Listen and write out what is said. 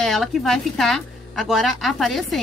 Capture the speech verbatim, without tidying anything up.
É ela que vai ficar agora aparecendo.